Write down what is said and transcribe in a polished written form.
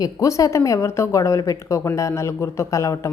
ఎక్కువ శాతం ఎవరితో గొడవలు పెట్టుకోకుండా నలుగురితో కలవటం.